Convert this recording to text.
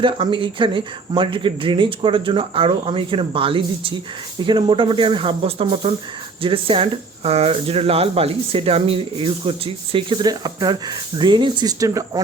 আমি এইখানে মাটিটাকে ড্রেনেজ করার জন্য আরও আমি এখানে বালি দিচ্ছি। এখানে মোটামুটি আমি হাফ বস্তা মতন যেটা স্যান্ড, যেটা লাল বালি, সেটা আমি ইউজ করছি। সেই ক্ষেত্রে আপনার ড্রেনেজ সিস্টেমটা।